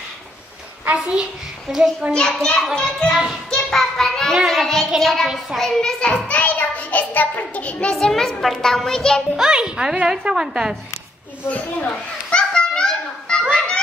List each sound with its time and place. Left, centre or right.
0.9 s a child's voice: centre
1.7 s a woman's voice: centre
2.1 s a child's voice: centre
3.4 s child singing: centre
5.6 s a child's voice: centre; by 7.9 s left
7.9 s child singing: centre
8.5 s a child's voice: centre
9.4 s a woman's voice: centre
11.4 s a child's voice: left
12.3 s children playing: centre
13.5 s music: left